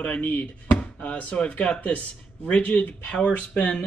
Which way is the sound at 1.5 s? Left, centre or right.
Left.